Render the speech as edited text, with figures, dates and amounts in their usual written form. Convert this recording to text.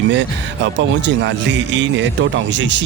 မဲ့ပတ်ဝန်းကျင်ကလေအေးနဲ့တောတောင်ရိပ်ရှိ။